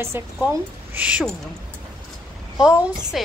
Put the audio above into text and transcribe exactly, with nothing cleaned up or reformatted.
Vai ser com chuva. Ou seja,